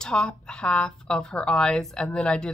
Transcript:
Top half of her eyes, and then I did